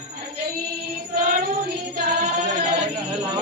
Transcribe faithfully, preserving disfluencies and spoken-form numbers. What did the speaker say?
अंजनी सोडून.